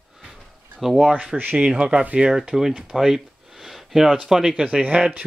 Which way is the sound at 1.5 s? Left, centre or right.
Right.